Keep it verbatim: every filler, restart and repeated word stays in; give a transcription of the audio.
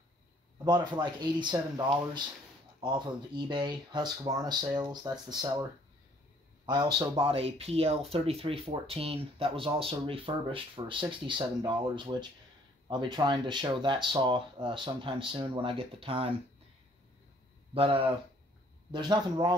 I bought it for like eighty-seven dollars off of eBay, Husqvarna sales. That's the seller. I also bought a P L thirty-three fourteen that was also refurbished for sixty-seven dollars, which I'll be trying to show that saw uh, sometime soon when I get the time. But uh, there's nothing wrong.